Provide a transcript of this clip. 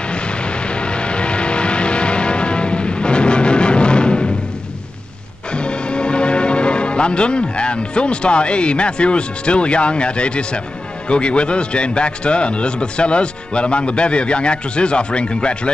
London and film star A.E. Matthews still young at 87. Googie Withers, Jane Baxter and Elizabeth Sellers were among the bevy of young actresses offering congratulations.